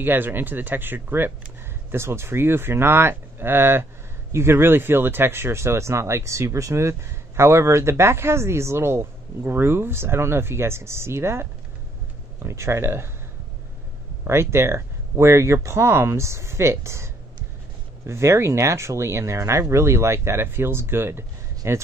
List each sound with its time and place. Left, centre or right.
0.0 s speech: right
14.2 s speech: right